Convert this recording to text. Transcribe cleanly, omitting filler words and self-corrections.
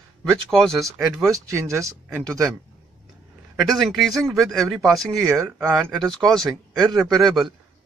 which causes adverse changes into them. It is increasing with every passing year and it is causing irreparable